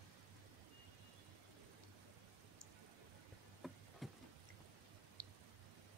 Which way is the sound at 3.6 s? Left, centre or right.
Centre.